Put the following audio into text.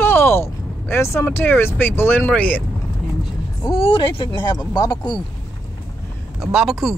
There's some of Terry's people in red. Ooh, they fixing to have a barbecue. A barbecue.